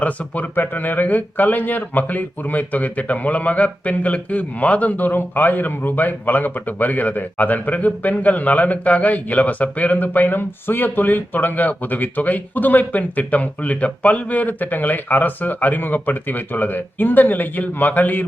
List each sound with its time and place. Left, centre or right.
0.0 s speech: left